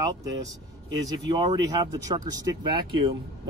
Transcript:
About this is if you already have the TruckR stick vacuum,